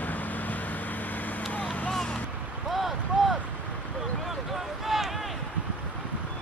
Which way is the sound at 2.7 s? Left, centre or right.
Centre.